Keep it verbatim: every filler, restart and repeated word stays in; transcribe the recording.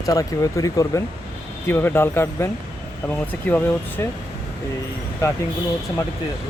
চারা কীভাবে তৈরি করবেন, কীভাবে ডাল কাটবেন এবং হচ্ছে কীভাবে হচ্ছে এই কাটিংগুলো হচ্ছে মাটিতে।